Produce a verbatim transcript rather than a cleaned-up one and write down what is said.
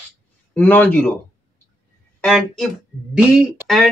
non-zero, and if D and